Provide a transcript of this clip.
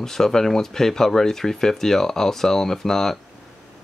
So if anyone's PayPal ready, 350, I'll sell them. If not,